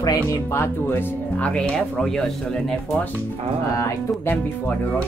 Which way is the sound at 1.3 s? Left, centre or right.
Centre.